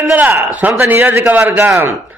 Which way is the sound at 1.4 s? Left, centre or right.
Right.